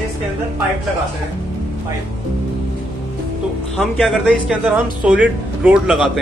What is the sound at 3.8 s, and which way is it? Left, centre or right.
Speech, centre.